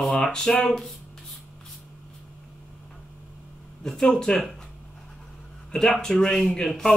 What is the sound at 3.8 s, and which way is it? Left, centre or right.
Speech, centre.